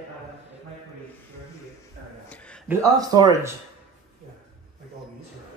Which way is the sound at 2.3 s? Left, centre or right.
Centre.